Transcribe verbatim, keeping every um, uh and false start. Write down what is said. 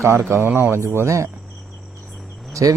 Car கதவெல்லாம் உடஞ்சி போதே. சரி.